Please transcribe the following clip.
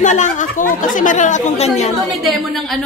Na lang ako kasi meron akong ganyan. Ito may demo ng ano.